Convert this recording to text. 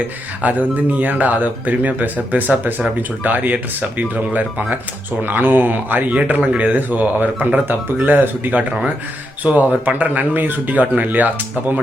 அது வந்து நீ ஏன்டா அதை பெருமையாக பேசுகிற, பெருசாக பேசுகிற அப்படின்னு சொல்லிட்டு ஆரி ஏட்டர்ஸ் அப்படின்றவங்களாம் இருப்பாங்க. ஸோ நானும் ஆரி ஏட்டர்லாம் கிடையாது. ஸோ அவர் பண்ணுற தப்புகளை சுட்டி காட்டுறவன். ஸோ அவர் பண்ணுற நன்மையை சுட்டி காட்டணும் இல்லையா, தப்பை.